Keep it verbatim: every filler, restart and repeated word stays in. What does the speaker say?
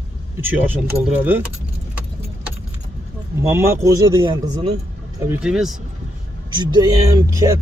Uch yoshini to'ldiradi. Mama Qo'ja degan qizini tabriklaymiz. Judayam katta.